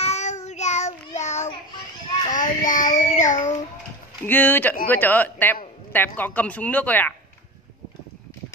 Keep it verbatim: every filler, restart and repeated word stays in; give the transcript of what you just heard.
Gư chợ, gư chợ, tép, tép có cầm xuống nước rồi ạ. À?